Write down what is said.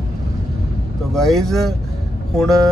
तो गाइज हुण।